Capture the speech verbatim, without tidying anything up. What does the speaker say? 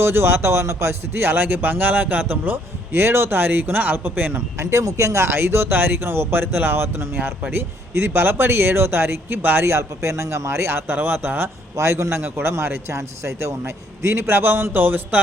రోజు వాతావరణ పరిస్థితి. అలాగే బంగాళాఖాతంలో ఏడో తారీఖున అల్పపీడనం, అంటే ముఖ్యంగా ఐదో తారీఖున ఉపరితల ఆవర్తనం ఏర్పడి ఇది బలపడి ఏడో తారీఖుకి భారీ అల్పపీడనంగా మారి ఆ తర్వాత వాయుగుండంగా కూడా మారే ఛాన్సెస్ అయితే ఉన్నాయి. దీని ప్రభావంతో విస్తా.